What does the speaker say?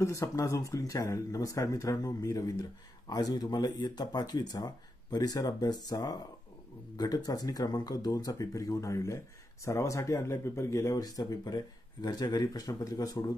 To the Sapna Homeschooling channel. नमस्कार मित्रांनो, मी रवींद्र. आज मी तुम्हाला इयत्ता पाचवीचा परिसर अभ्यासचा घटक चाचणी क्रमांक 2चा पेपर घेऊन आलेलो आहे. सरावासाठी आणला पेपर, गेल्या वर्षीचा पेपर आहे. घरच्या घरी प्रश्नपत्रिका सोडून.